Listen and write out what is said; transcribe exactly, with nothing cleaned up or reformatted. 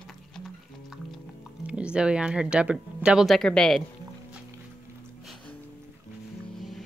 There's Zoe on her double, double-decker bed.